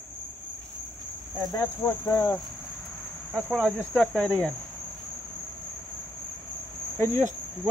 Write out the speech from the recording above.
And that's what I just stuck that in. And you just